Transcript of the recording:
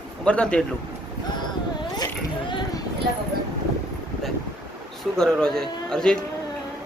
ખબર તને તેટલું. લે, શું કરેલો છે અર્જિત?